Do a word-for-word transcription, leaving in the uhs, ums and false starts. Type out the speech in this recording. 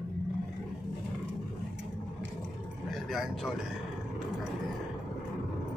Kayak di Ancol deh. Itu kafe.